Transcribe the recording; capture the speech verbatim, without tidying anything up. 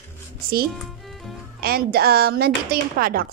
See? And um, nandito yung products.